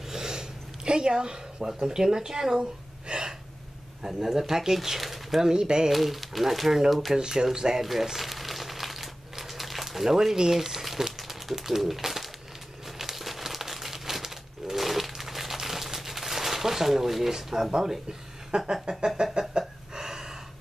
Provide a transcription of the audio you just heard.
Hey y'all, welcome to my channel. Another package from eBay. I'm not turning it over because it shows the address. I know what it is. Of course I know what it is. I bought it.